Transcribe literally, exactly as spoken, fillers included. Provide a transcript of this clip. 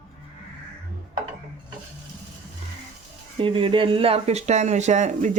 ഈ വീഡിയോ എല്ലാവർക്കും ഇഷ്ടമായെന്ന് വിചാ.